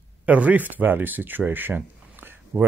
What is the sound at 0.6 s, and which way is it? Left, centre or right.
Speech, right.